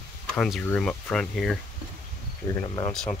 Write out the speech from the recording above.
Tons of room up front here if you're going to mount something.